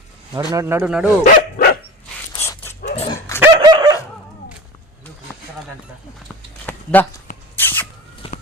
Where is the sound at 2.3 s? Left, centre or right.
Centre.